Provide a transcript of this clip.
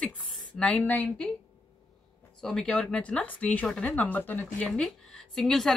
6 990. So మీకు ఎవరికి నచ్చిన స్క్రీన్ షాట్ అనేది నంబర్తోనే తీయండి. సింగిల్ శారీ.